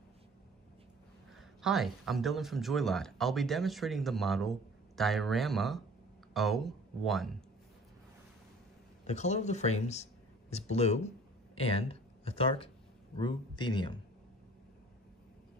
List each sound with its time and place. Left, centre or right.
1.6 s speech: centre
9.0 s speech: left